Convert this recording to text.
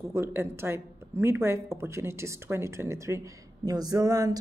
Google and type Midwife Opportunities 2023 New Zealand.